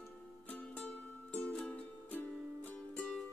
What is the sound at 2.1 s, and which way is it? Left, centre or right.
Music, left.